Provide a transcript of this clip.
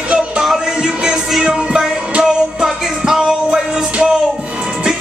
Ballin', you can see them bankroll pockets always swole.